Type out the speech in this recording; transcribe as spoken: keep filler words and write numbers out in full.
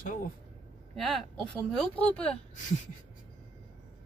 Zo, of? Ja, of om hulp roepen.